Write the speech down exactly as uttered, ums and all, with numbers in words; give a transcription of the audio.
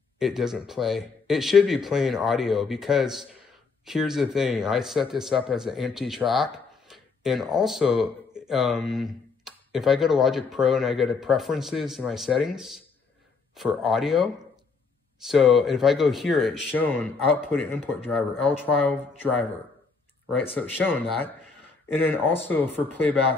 It doesn't play. It should be playing audio because here's the thing. I set this up as an empty track. And also, um, if I go to Logic Pro and I go to preferences in my settings for audio, so if I go here, it's shown output and input driver, L twelve driver, right? So it's showing that. And then also for playback